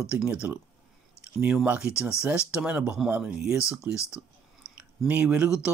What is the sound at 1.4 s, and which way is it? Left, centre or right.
Speech, right.